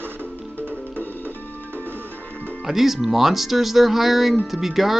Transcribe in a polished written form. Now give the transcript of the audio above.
Are these monsters they're hiring to be guards?